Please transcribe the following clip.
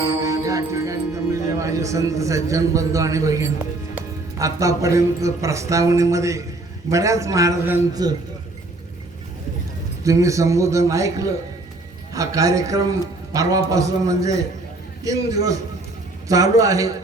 या ठिकाणी जमलेले माझे संत सज्जन बंधू आणि भगिनी, आतापर्यंत प्रस्तावनेमध्ये बऱ्याच महाराजांचं तुम्ही संबोधन ऐकलं. हा कार्यक्रम परवापासून म्हणजे 3 दिवस चालू आहे.